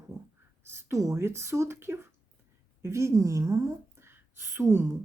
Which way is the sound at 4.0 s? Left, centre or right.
Right.